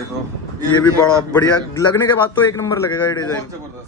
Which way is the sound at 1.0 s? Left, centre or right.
Centre.